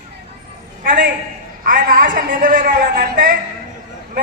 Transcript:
కానీ ఆయన ఆశ నెరవేరాలని అంటే.